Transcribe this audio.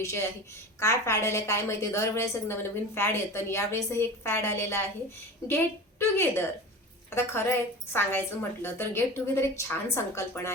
विषय आहे. काय फॅड आले काय माहिती, दरवेळेस एक नवीन नवीन फॅड येतं आणि यावेळेसही एक फॅड आलेला आहे, गेट टुगेदर. आता खरं आहे सांगायचं म्हटलं तर गेट टुगेदर एक छान संकल्पना.